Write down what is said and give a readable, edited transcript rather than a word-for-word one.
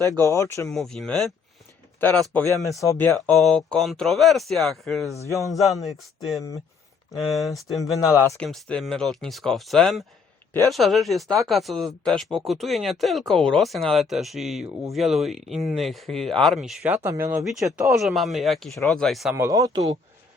Tego, o czym mówimy. Teraz powiemy sobie o kontrowersjach związanych z tym wynalazkiem, z tym lotniskowcem. Pierwsza rzecz jest taka, co też pokutuje nie tylko u Rosjan, ale też i u wielu innych armii świata, mianowicie to, że mamy jakiś rodzaj samolotu,